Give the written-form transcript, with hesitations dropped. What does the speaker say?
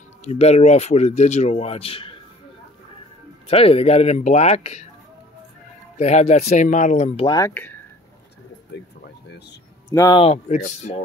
You're better off with a digital watch. I tell you, they got it in black. They have that same model in black. It's a little big for my taste. No, it's small.